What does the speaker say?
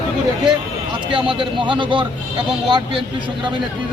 রেখে আজকে আমাদের মহানগর এবং ওয়ার্ড বিএনপি সংগ্রামী নেতৃত্ব।